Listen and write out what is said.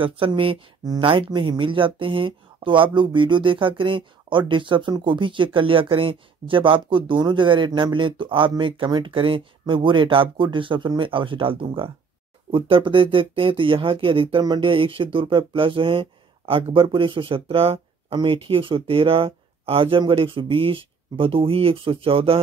Description में night में ही मिल जाते हैं, तो आप लोग वीडियो देखा करें और डिस्क्रिप्शन को भी चेक कर लिया करें। जब आपको दोनों जगह रेट ना मिले तो आप मैं कमेंट करें, मैं वो रेट आपको डिस्क्रिप्शन में अवश्य डाल दूंगा। उत्तर प्रदेश देखते हैं तो यहाँ की अधिकतर मंडियाँ 102 रुपये प्लस हैं। अकबरपुर 117, अमेठी 113, आजमगढ़ 120, भदोही 114।